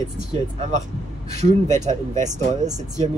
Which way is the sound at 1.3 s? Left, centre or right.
Right.